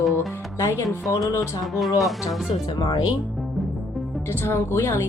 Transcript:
Like and follow လုပ်ထားဖို့တော့တောင်းဆိုချင်ပါတယ်။